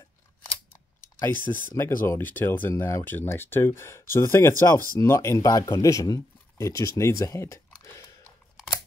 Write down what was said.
Isis Megazord. His tail's in there, which is nice too. So the thing itself's not in bad condition. It just needs a head.